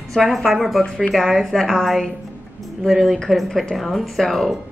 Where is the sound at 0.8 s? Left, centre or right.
Centre.